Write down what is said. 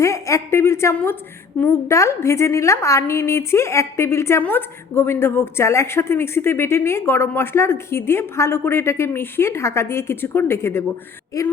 1 table চামচ মুগ ডাল ভেজে নিলাম আর নিয়ে নিয়েছি 1 টেবিল চামচ গোবিন্দভোগ চাল। একসাথে মিক্সিতে বেটে নিয়ে গরম মশলা আর ঘি দিয়ে ভালো করে এটাকে মিশিয়ে ঢাকা দিয়ে কিছুক্ষণ রেখে দেবো। এর